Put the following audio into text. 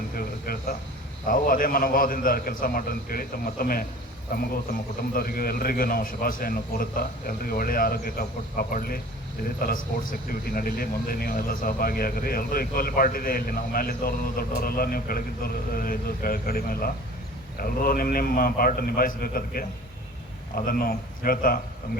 ಅಂತ ಕೇಳ್ತಾ, ತಾವು ಅದೇ ಮನೋಭಾವದಿಂದ ಕೆಲಸ ಮಾಡ್ರಿ ಅಂತ ಕೇಳಿ, ಮತ್ತೊಮ್ಮೆ ತಮಗೂ ತಮ್ಮ ಕುಟುಂಬದವರಿಗೂ ಎಲ್ಲರಿಗೂ ನಾವು ಶುಭಾಶಯನ್ನು ಕೋರುತ್ತಾ, ಎಲ್ರಿಗೂ ಒಳ್ಳೆಯ ಆರೋಗ್ಯ ಕಾಪಾಡಲಿ. ಇದೇ ಥರ ಸ್ಪೋರ್ಟ್ಸ್ ಆಕ್ಟಿವಿಟಿ ನಡೀಲಿ. ಮುಂದೆ ನೀವು ಎಲ್ಲ ಸಹಭಾಗಿಯಾಗ್ರಿ. ಎಲ್ಲರೂ ಈಕ್ವಲ್ ಪಾರ್ಟ್ ಇದೆ ಇಲ್ಲಿ. ನಾವು ಮೇಲಿದ್ದವರು ದೊಡ್ಡವರೆಲ್ಲ, ನೀವು ಕೆಳಗಿದ್ದವರು ಇದು ಕಡಿಮೆ ಇಲ್ಲ. ಎಲ್ಲರೂ ನಿಮ್ಮ ನಿಮ್ಮ ಪಾರ್ಟ್ ನಿಭಾಯಿಸ್ಬೇಕು. ಅದಕ್ಕೆ ಅದನ್ನು ಹೇಳ್ತಾ ತಮಗೆ.